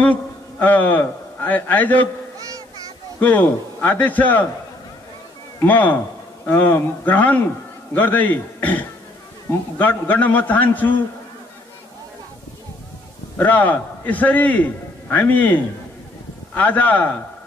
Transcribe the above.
आयोजकको आदेश म ग्रहण गर्न म चाहन्छु। र यसरी हामी आज।